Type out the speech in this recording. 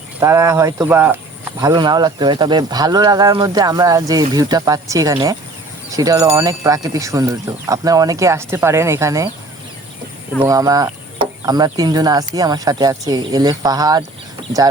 তারা হয়তো বা ভালো নাও লাগতে পারে, তবে ভালো লাগার মধ্যে আমরা যে ভিউটা পাচ্ছি এখানে সেটা হলো অনেক প্রাকৃতিক সৌন্দর্য। আপনারা অনেকে আসতে পারেন এখানে। এবং আমরা তিনজন আছি, আমার সাথে আছে এলে ফাহাদ, যার।